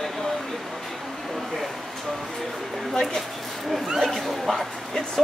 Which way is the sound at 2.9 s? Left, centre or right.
Centre.